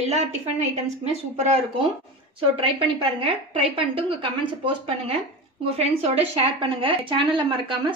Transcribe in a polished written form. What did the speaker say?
எல்லா டிஃபன் ஐட்டம்ஸ்க்குமே சூப்பராக இருக்கும். ஸோ ட்ரை பண்ணி பாருங்கள். ட்ரை பண்ணிட்டு உங்கள் கமெண்ட்ஸை போஸ்ட் பண்ணுங்கள். உங்கள் ஃப்ரெண்ட்ஸோட ஷேர் பண்ணுங்கள். சேனலை மறக்காமல்.